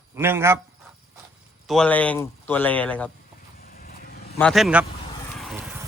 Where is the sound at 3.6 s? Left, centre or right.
Left.